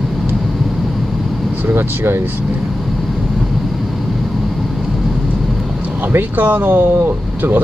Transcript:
それが違いですね。アメリカの、ちょっと。